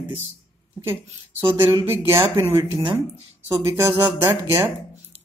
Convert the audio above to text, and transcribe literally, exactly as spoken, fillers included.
This. Okay, so there will be gap in between them. So because of that gap,